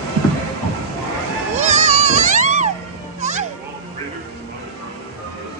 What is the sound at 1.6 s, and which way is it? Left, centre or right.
Music, right.